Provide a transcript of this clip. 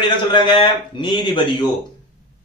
என்ன சொல்றாங்க? நீதிபதியோ.